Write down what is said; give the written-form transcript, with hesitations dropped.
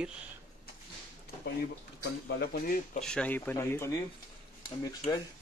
Paneer, palak paneer, shahi paneer, mix veg.